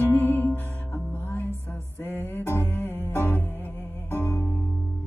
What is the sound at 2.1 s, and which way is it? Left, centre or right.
Music, left.